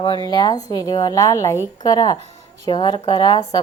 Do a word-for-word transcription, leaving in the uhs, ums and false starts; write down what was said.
आवडल्यास व्हिडिओला लाईक करा, शेअर करा. सब.